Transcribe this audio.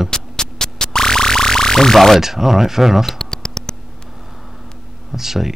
Invalid. Alright, fair enough. Let's see.